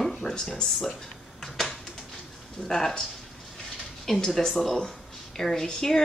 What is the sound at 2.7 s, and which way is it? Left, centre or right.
Speech, centre.